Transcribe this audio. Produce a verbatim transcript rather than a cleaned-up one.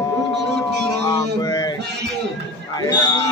Amboi.